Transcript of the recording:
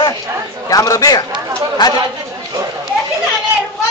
يا عم ربيع هات.